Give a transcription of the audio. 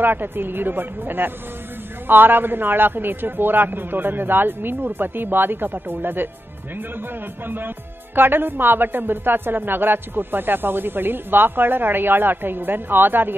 போராட்டத்தில் ஈடுபட்டுள்ளனர். ஆறாவது நாளாக நேற்று போராட்டம் தொடர்ந்ததால் மின் உற்பத்தி பாதிக்கப்பட்டுள்ளது. கடலூர் மாவட்டம் விருத்தாச்சலம் நகராட்சிக்குட்பட்ட பகுதிகளில் வாக்காளர் அடையாள அட்டையுடன் ஆதார்.